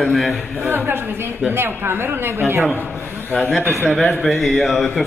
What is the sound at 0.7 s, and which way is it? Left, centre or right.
A man's voice, right.